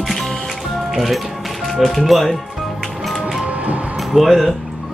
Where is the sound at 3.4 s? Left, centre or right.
Right.